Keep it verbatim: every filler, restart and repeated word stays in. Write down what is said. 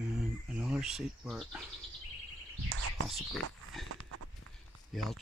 And another seat where possibly the